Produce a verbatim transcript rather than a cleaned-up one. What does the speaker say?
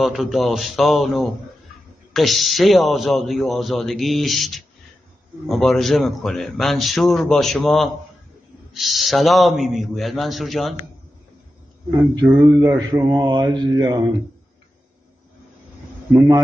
و داستان و قصه آزادی و آزادگی است مبارزه می‌کنه. منصور با شما سلامی می‌گوید. منصور جان. درود بر شما عزیزان. من.